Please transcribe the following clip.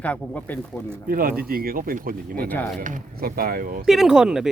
ครับผมก็เป็นคน พี่รอนจริงๆแกก็เป็นคนอย่างนี้มานานแล้วนะสไตล์แบบ พี่เป็นคนเหรอพี่?